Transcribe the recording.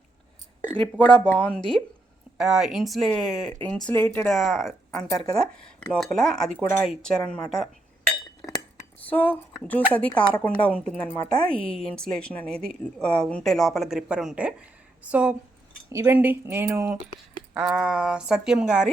Grip కూడా బాగుంది. Insulated అంటారు కదా లోపల, అది కూడా ఇచ్చారనమాట. సో జ్యూస్ అది కారకుండా ఉంటుందన్నమాట ఈ ఇన్సులేషన్ అనేది ఉంటే, లోపల గ్రిప్పర్ ఉంటే. సో ఇవండి నేను సత్యం గారి.